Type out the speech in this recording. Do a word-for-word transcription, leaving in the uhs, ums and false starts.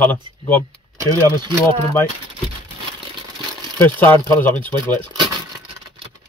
Connor, go on. Do the honours, you open them, mate. First time Connor's having Twiglets.